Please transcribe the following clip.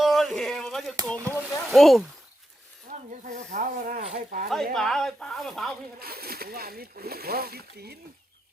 ยมันก็จะโกงนู้นแล้ว โอ้ เห็นไฟมะพร้าวแล้วนะไฟป่า ไฟป่าไฟป่ามะพร้าวพี่ขนาด ว่านี่ปลุกติดศีล